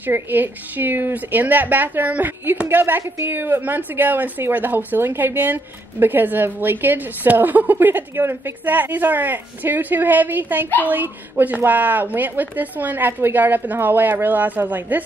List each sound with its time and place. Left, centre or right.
0.0 s a woman's voice: right